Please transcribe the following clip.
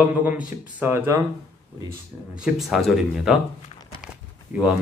요한복음 14장 우리 14절입니다.